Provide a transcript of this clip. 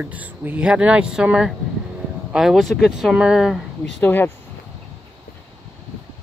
We had a nice summer. It was a good summer. We still had.